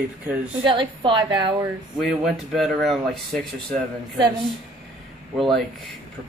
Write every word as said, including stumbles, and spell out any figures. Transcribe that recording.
Because we got like five hours. We went to bed around like six or seven. Seven. We're like.